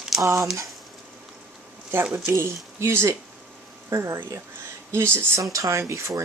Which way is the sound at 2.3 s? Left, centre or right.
Right.